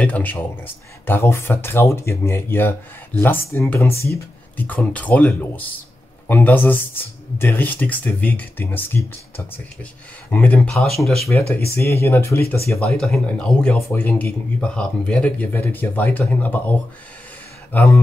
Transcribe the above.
Weltanschauung ist. Darauf vertraut ihr mir. Ihr lasst im Prinzip die Kontrolle los. Und das ist der richtigste Weg, den es gibt tatsächlich. Und mit dem Pagen der Schwerter, ich sehe hier natürlich, dass ihr weiterhin ein Auge auf euren Gegenüber haben werdet. Ihr werdet hier weiterhin aber auch